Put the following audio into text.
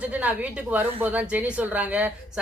நான் வீட்டுக்கு வரும்போது தான் ஜெனி சொல்றாங்க,